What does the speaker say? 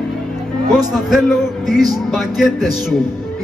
Κώστα, θέλω τις μπακέτες σου.